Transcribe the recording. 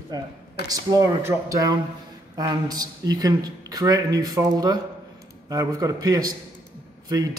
Explorer drop down, and you can create a new folder. We've got a PSVD